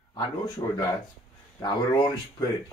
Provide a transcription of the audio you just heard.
And also that our own spirit.